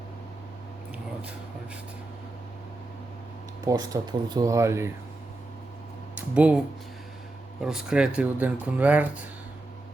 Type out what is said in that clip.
От, бачите. Пошта Португалії. Був розкритий один конверт.